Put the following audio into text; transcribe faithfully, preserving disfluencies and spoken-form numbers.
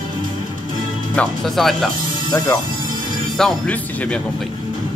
Non, ça s'arrête là. D'accord. Ça en plus, si j'ai bien compris.